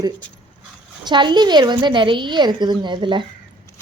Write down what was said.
சல்லி வேர் வந்து நிறைய இருக்குதுங்க இதில்.